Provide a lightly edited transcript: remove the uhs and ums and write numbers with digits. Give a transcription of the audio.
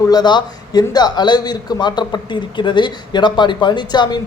உள்ளதா? எந்த அளவிற்கு மாற்றப்பட்டிருக்கிறது? எடப்பாடி பழனிசாமியின்